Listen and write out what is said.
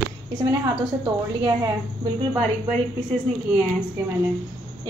इसे मैंने हाथों से तोड़ लिया है, बिल्कुल बारीक बारीक पीसेस नहीं किए हैं इसके मैंने।